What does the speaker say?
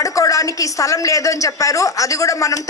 ఆడుకోవడానికి స్థలం లేదు అని చెప్పారు. అది కూడా మనం.